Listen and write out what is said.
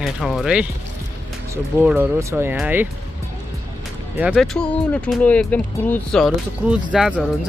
ठाउँहरू है। सो बोर्डहरू छ यहाँ है। यहाँ चाहिँ ठुलो ठुलो एकदम क्रुजहरू छ, क्रुज जहाजहरू हुन्छ।